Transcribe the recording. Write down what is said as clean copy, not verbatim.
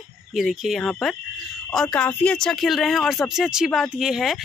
ये देखिए यहाँ पर, और काफ़ी अच्छा खिल रहे हैं। और सबसे अच्छी बात ये है।